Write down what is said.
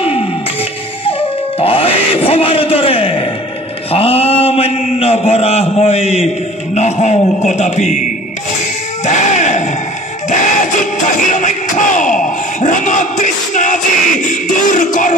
তই ভবাৰ দৰে সামান্য বৰাহ মই নহওঁ কদাপি। দে দে যুদ্ধ হিৰণ্যাক্ষ, ৰণতৃষ্ণা আজি দূৰ কৰ।